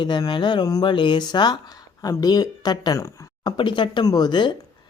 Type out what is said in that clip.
இதை மேலே ரொம்ப லேசாக அப்படியே தட்டணும். அப்படி தட்டும்போது